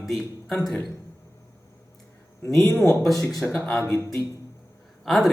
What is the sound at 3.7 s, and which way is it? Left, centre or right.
Speech, left.